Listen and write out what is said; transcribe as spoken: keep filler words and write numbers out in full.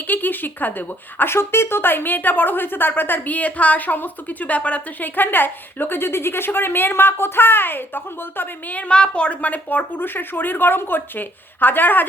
কি শিক্ষা দেবো? আর সত্যিই তো তাই, মেয়েটা বড় হয়েছে, তারপরে তার বিয়ে থা সমস্ত কিছু ব্যাপার আছে। সেইখানটায় লোকে যদি জিজ্ঞাসা করে মেয়ের মা কোথায়, তখন বলতে হবে মেয়ের মা পর মানে পরপুরুষের শরীর গরম করছে, হাজার হাজার।